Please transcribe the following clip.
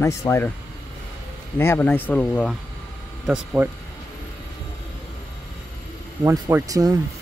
Nice slider. And they have a nice little dust port. 114.